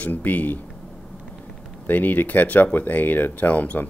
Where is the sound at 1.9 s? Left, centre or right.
Left.